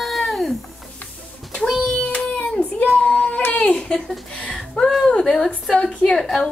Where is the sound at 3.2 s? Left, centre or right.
Left.